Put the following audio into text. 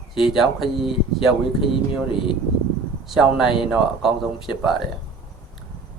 ရေကြောင်းခရီးရပ်ဝေးခရီးမျိုးတွေရှောင်နိုင်ရင်တော့အကောင်းဆုံးဖြစ်ပါတယ်။